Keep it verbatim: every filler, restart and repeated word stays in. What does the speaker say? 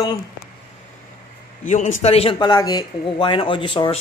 Yung, yung installation palagi, kung kukuha ng audio source,